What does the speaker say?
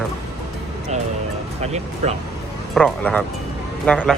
เขาเรียกเปราะ เปราะเหรอครับรา